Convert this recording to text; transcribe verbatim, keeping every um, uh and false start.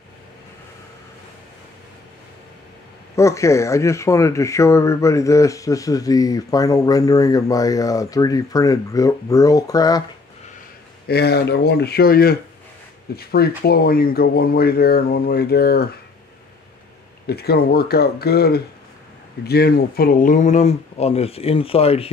Okay, I just wanted to show everybody this. This is the final rendering of my uh, three D printed Vril craft. And I wanted to show you it's free flowing. You can go one way there and one way there. It's gonna work out good. Again, we'll put aluminum on this inside here.